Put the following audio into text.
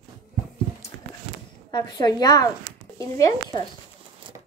Так, все, я инвент сейчас.